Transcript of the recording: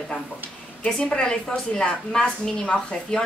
Campo, que siempre realizó sin la más mínima objeción.